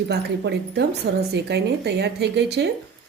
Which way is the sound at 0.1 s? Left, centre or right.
Right.